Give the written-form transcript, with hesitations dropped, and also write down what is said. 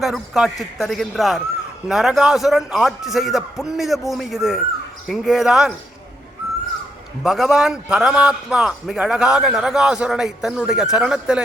அருட்காட்சி தருகின்றார். நரகாசுரன் ஆட்சி செய்த புண்ணிய பூமி இது. இங்கேதான் பகவான் பரமாத்மா மிக அழகாக நரகாசுரனை தன்னுடைய சரணத்திலே